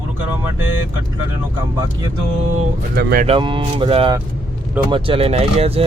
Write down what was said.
પૂરું કરવા માટે કટલરીનું કામ બાકી હતું, એટલે મેડમ બધા ડોમચા લઈને આવી ગયા છે.